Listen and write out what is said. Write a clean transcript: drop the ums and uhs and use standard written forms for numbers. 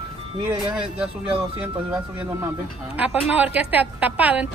Mire, ya subió a 200 y va subiendo más, ¿ves? Ah, pues mejor que esté tapado entonces.